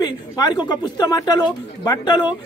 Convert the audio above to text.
వారికి ఒక పుస్తమట్టలు, బట్టలు.